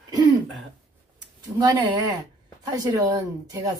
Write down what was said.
중간에 사실은 제가.